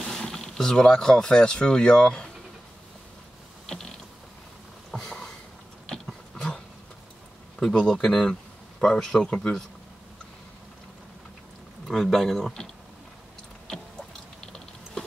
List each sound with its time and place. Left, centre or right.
0.0 s speech: centre
3.6 s creak: centre
4.9 s a sound: centre
6.3 s a sound: centre
7.7 s speech: centre
11.9 s speech: centre